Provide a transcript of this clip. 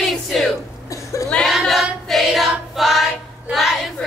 To Lambda, Theta, Phi, Latin for